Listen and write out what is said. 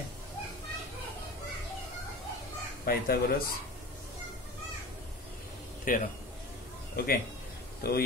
Pythagoras theorem. Okay, तो।